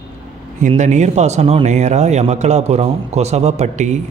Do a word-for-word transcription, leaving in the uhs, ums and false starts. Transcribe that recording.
இந்த நீர்ப்பாசனம் நேராக எமக்கலாபுரம், கொசவப்பட்டி.